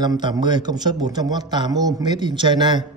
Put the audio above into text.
580 công suất 400W 8 ohm made in China.